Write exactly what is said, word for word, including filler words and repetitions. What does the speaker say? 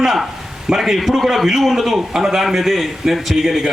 మనకి ఎప్పుడు కూడా విలువ ఉండదు అన్న దాని మీదే నేను చేయగలిగాను.